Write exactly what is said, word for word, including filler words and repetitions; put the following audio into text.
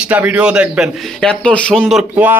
Video দেখবেন, এত সুন্দর।